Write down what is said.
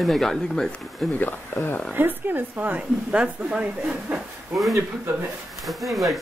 Oh my god, look at my skin. Oh my god. His skin is fine. That's the funny thing. Well, when you put the thing like.